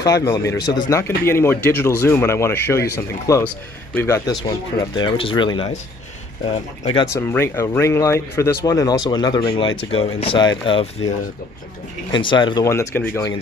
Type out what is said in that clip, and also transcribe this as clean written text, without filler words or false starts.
5 millimeter. So there's not going to be any more digital zoom when I want to show you something close. We've got this one for up there, which is really nice. I got a ring light for this one, and also another ring light to go inside of the one that's going to be going in.